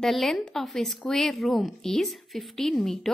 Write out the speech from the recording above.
The length of a square room is 15 meter.